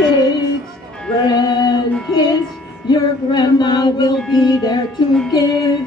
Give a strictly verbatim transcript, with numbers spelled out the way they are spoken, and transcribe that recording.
Kids, grandkids, your grandma will be there to give.